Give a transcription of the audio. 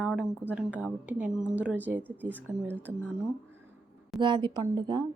రావడం కుదరదు కాబట్టి నేను ముందు రోజే అయితే తీసుకుని వెళ్తున్నాను. ఉగాది పండుగ.